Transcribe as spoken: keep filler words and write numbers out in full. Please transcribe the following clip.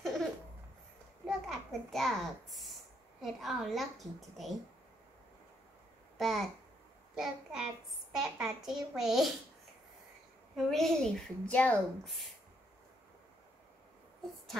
Look at the ducks. They're all lucky today. But look at Peppa doing. Really for jokes. It's time.